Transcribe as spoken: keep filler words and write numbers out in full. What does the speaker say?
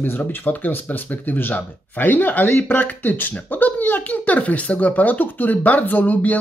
Zrobić fotkę z perspektywy żaby. Fajne, ale i praktyczne. Podobnie jak interfejs tego aparatu, który bardzo lubię.